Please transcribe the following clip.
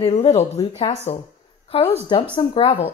A little blue castle. Carlos dumped some gravel.